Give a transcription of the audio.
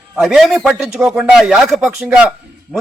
అవేమీ పట్టించుకోకుండా ఏకపక్షంగా.